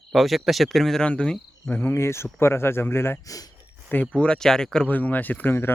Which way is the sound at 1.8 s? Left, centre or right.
Left.